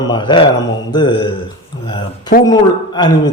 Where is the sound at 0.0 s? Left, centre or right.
Centre.